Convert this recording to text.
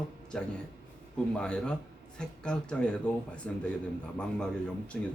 장애뿐만 아니라 색각장애도 발생되게 됩니다. 망막에 염증이.